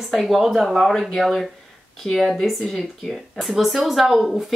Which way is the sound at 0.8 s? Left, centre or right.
Centre.